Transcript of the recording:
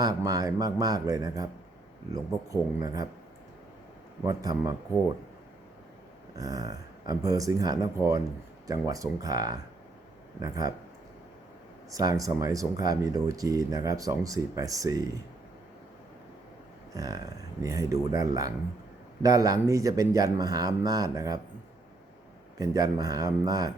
ากมายมาก ๆ เลยนะครับ หลวงพ่อคงนะครับ วัดธรรมโคตร อำเภอสิงหนครจังหวัดสงขลา นะครับ สร้างสมัยสงครามอินโดจีนนะครับ 2484นี่ให้ดูด้านหลัง ด้านหลังนี้จะเป็นยันมหาอำนาจนะครับ เป็นยันมหาอำนาจ